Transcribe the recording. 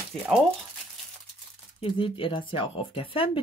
Sie auch. Hier seht ihr das ja auch auf der Fernbedienung.